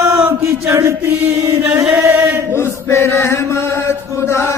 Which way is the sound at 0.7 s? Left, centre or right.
Right.